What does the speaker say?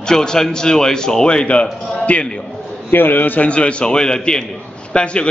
就称之为所谓的电流，电流就称之为所谓的电流。但是有个。